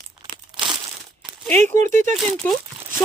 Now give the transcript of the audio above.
এই কুর্তিটা কিন্তু।